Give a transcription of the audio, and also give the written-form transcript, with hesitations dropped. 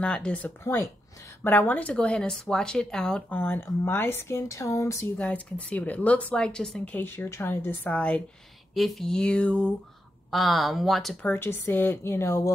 Not disappoint. But I wanted to go ahead and swatch it out on my skin tone so you guys can see what it looks like, just in case you're trying to decide if you want to purchase it. You know,